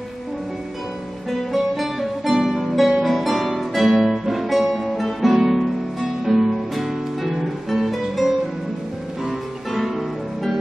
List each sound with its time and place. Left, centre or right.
1.3 s guitar: centre
7.3 s music: centre
9.7 s music: centre